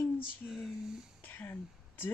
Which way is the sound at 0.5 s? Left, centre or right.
Centre.